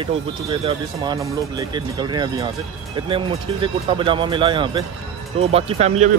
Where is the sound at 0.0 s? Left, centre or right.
Centre.